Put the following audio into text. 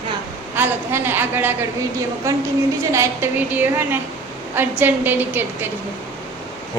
હા, હાલો તો હે ને આગળ આગળ વિડીયોમાં કન્ટિન્યુ દીજો ને. આજ તો વિડીયો હે ને અર્જન્ટ ડેડિકેટ કરીએ.